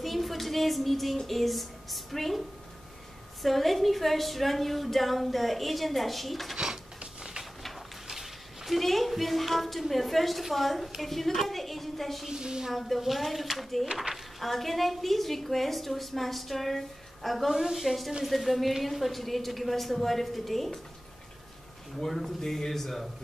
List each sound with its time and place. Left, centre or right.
0.0 s a woman's voice: centre
3.4 s a woman's voice: centre
6.5 s a sound: right
8.1 s a sound: centre
8.7 s a woman's voice: centre
12.3 s a woman's voice: right
12.7 s a woman's voice: centre
17.5 s a woman's voice: centre
22.0 s a man's voice: centre